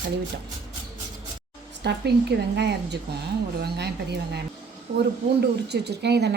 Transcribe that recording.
கழுவிட்டோம். ஸ்டஃபிங்க்கு வெங்காயம் அரிஞ்சுக்குவோம். ஒரு வெங்காயம், பெரிய வெங்காயம், ஒரு பூண்டு உரித்து வச்சுருக்கேன். இதை.